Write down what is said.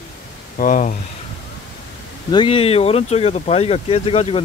아, 여기 오른쪽에도 바위가 깨져 가지고.